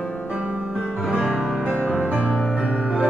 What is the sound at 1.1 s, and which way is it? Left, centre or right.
Music, right.